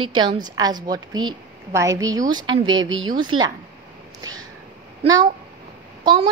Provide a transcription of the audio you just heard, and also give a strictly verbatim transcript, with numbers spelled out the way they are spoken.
Terms as what we, why we use and where we use LAN. Now, common